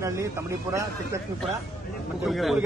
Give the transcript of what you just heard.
ತಮಡಿಪುರ, ಚಿಕ್ಕಲಕ್ಷ್ಮೀಪುರ ಮತ್ತು.